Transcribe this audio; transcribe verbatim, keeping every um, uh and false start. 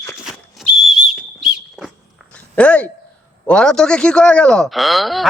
এই, ওরা তোকে কি করে গেল?